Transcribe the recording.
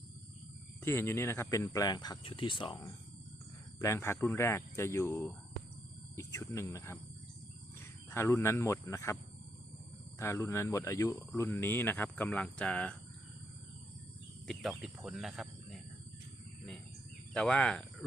ที่เห็นอยู่นี้นะครับเป็นแปลงผักชุดที่2แปลงผักรุ่นแรกจะอยู่ อีกชุดหนึ่งนะครับ ถ้ารุ่นนั้นหมดนะครับ ถ้ารุ่นนั้นหมดอายุรุ่นนี้นะครับกำลังจะ ติดดอกติดผลนะครับนี่ แต่ว่า